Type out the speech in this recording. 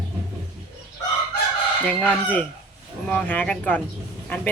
อย่างงอนสิมามองหากันก่อนหันไป